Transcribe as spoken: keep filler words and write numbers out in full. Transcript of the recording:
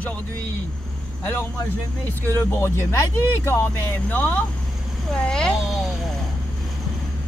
Aujourd'hui. Alors moi je mets ce que le bon Dieu m'a dit quand même, non? Ouais. Oh.